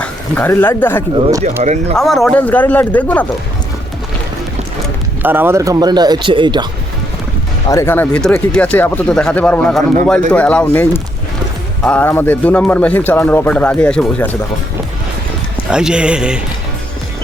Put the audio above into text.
গাড়ির লাইট দেখা কি করবো? আমার অডিয়েন্স গাড়ির লাইট দেখবে না তো। আর আমাদের কোম্পানিটা হচ্ছে এইটা। আর এখানে ভিতরে কী কী আছে আপাতত দেখাতে পারবো না, কারণ মোবাইল তো অ্যালাউ নেই। আর আমাদের 2 নম্বর মেশিন চালানোর অপারেটর আগে এসে বসে আছে, দেখো এই যে।